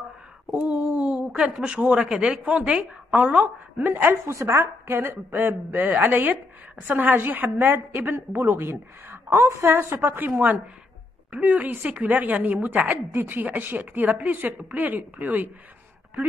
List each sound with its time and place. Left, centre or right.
0.5 s a sound: right
0.8 s a woman's voice: right
3.9 s a woman's voice: right
4.3 s a woman's voice: right
4.9 s a woman's voice: right